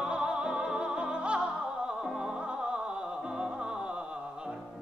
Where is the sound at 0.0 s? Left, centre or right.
Centre.